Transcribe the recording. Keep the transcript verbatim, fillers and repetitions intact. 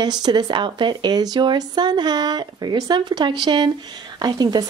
To this outfit is your sun hat for your sun protection. I think this